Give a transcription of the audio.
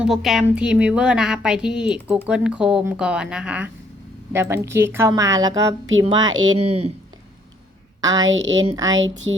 โปรแกรม TeamViewer นะคะ ไปที่ Google Chrome ก่อนนะคะ ดับเบิลคลิกเข้ามาแล้วก็พิมพ์ว่า NINIT.